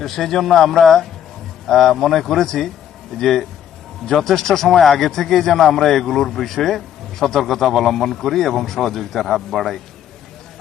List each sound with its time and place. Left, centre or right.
0.0 s a man's voice: centre